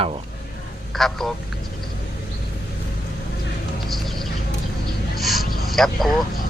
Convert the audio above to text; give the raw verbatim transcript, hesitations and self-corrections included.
ครับผม จับคู่